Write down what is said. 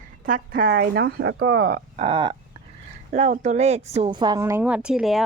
ทักทายเนาะแล้วก็เล่าตัวเลขสู่ฟังในงวดที่แล้ว